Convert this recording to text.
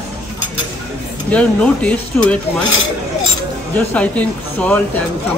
There's no taste to it much. Just I think salt and some.